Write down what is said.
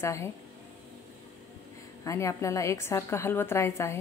आहे आणि आपल्याला एकसारखं हलवत राहायचं आहे.